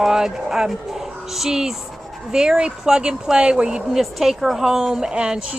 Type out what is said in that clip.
She's very plug and play, where you can just take her home and she